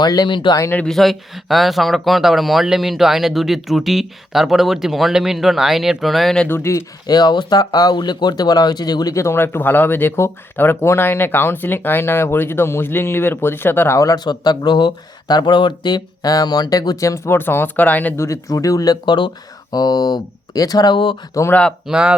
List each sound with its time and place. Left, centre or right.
0.0 s speech: left
0.9 s speech: centre
6.5 s speech: left
7.1 s speech: left
9.1 s speech: left
14.3 s speech: left
17.3 s speech: left
18.2 s speech: left
19.7 s speech: left
21.4 s speech: left
21.8 s speech: centre